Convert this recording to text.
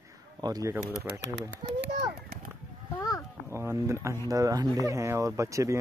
और ये कबूतर बैठे हुए हैं और अंदर अंडे हैं और बच्चे भी हैं।